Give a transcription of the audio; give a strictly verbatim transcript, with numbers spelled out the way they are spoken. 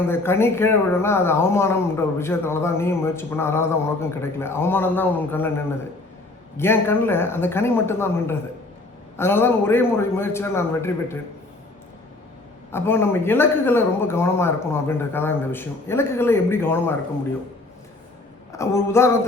அந்த கனி கீழே விழனா அது அவமானம்ன்ற ஒரு விஷயத்தினால தான் நீயும் முயற்சி பண்ண, அதனால தான் உனக்கும் கிடைக்கல. அவமானம் தான் உன் கண்ணில் நின்னுது, என் கண்ணில் அந்த கனி மட்டும்தான் நின்றது. அதனால தான் ஒரே முறை முயற்சியில் நான் வெற்றி பெற்றேன். அப்போ நம்ம இலக்குகளை ரொம்ப கவனமாக இருக்கணும் அப்படின்றதுக்காக தான் இந்த விஷயம். இலக்குகளை எப்படி கவனமாக இருக்க முடியும்? ஒரு உதாரணத்துக்கு.